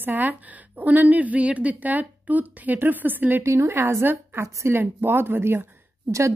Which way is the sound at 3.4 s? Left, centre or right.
Right.